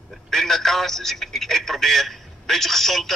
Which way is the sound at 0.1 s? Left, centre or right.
Centre.